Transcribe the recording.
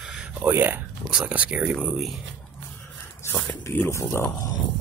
Oh yeah, looks like a scary movie. It's fucking beautiful though.